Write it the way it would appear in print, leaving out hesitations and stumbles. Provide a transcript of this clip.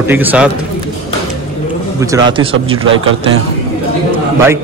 रोटी के साथ गुजराती सब्जी ट्राई करते हैं। भाई।